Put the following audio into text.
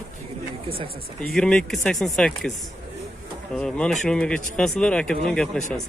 22 88. 22 88. Mana shu nomerga chiqasizlar, aka bilan gaplashasizlar.